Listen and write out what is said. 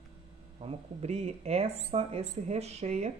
Vamos cobrir esse recheio.